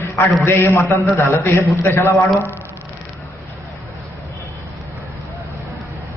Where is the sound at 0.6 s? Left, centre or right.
Left.